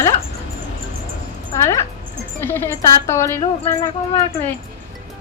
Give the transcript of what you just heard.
แล้ว มาแล้ว ตาโตเลยลูก น่ารักมากๆเลย